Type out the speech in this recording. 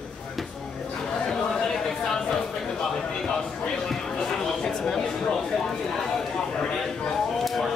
Anything sounds suspect about the Australian.